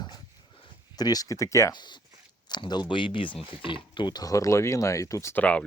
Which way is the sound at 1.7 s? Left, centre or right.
Left.